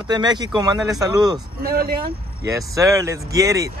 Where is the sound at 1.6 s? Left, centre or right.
Right.